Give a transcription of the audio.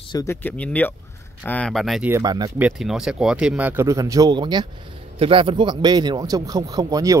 Siêu tiết kiệm nhiên liệu. Bản này thì bản đặc biệt thì nó sẽ có thêm cruise control các bác nhé. Thực ra phân khúc hạng B thì nó cũng trông không có nhiều.